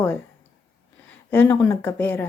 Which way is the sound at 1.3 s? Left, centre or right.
Centre.